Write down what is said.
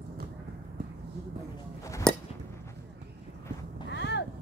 Out.